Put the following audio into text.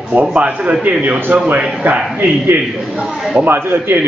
我们把这个电流称为感应电流。我们把这个电流。